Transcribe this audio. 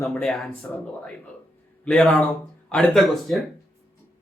നമ്മുടെ ആൻസർ എന്ന് പറയുന്നത്. ക്ലിയർ ആണോ? അടുത്ത ക്വസ്റ്റ്യൻ.